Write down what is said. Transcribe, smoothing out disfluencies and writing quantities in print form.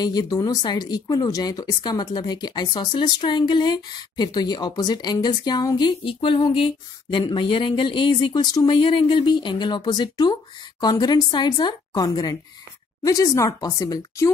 ये दोनों sides equal हो जाएं तो इसका मतलब है कि आइसोसेलेस ट्रायंगल है, फिर तो ये ऑपोजिट एंगल्स क्या होंगे, इक्वल होंगे। Then measure angle A is equals to measure angle B, angle opposite to congruent sides are congruent, which is not possible. क्यों?